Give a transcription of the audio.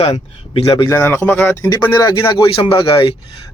Bigla-bigla na kumakat, hindi pa nila ginagawa isang bagay.